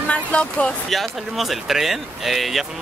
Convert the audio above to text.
Más locos. Ya salimos del tren, ya fuimos.